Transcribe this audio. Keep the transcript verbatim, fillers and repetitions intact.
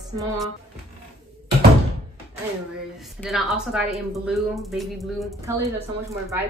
Small. Anyways, then I also got it in blue, baby blue. Colors are so much more vibrant.